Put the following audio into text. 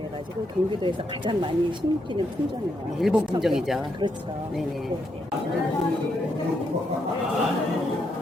그래가지고 경기도에서 가장 많이 심기는 품종이에요. 일본 품종이죠. 그렇죠. 네네. 네.